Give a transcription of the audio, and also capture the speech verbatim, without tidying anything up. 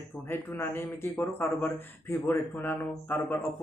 Headphone. সেইটো নানি আমি কি কৰোঁ, কাৰোবাৰ ভিভ'ৰ হেডফোন আনো, কাৰোবাৰ অপ'।